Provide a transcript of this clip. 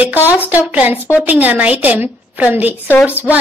The cost of transporting an item from the source 1